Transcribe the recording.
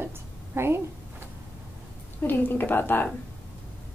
Right? What do you think about that?